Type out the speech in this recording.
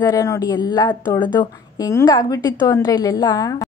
ನೋಡಿ, ಎಲ್ಲ ತೊಳೆದು ಹೆಂಗಾಗ್ಬಿಟ್ಟಿತ್ತು ಅಂದರೆ ಇಲ್ಲೆಲ್ಲ.